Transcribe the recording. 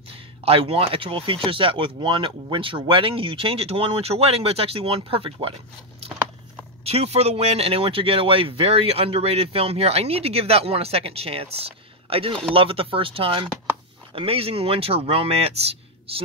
I Want a triple feature set with One Winter Wedding. You change it to One Winter Wedding, but it's actually One Perfect Wedding. Two for the Win and A Winter Getaway. Very underrated film here. I need to give that one a second chance. I didn't love it the first time. Amazing Winter Romance.